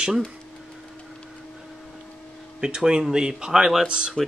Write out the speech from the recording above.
Between the pilets,